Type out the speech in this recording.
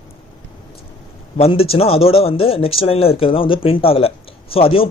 வந்துச்சுன்னா அதோட வந்து நெக்ஸ்ட் லைனில் இருக்கிறதுலாம் வந்து பிரிண்ட் ஆகலை. ஸோ அதையும்.